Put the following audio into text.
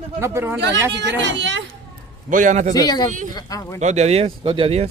No, pero anda ya, si quieres. Voy a ganaste sí, 2. Ah, bueno. 2 de a 10, 2 de a 10.